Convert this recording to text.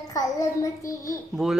बोलो।